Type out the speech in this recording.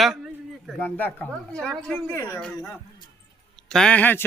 गंदा काम। तैं है।